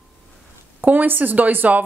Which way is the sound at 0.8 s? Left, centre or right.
Right.